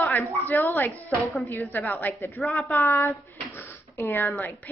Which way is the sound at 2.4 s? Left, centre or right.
Centre.